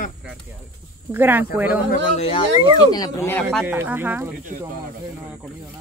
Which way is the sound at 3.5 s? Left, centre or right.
Centre.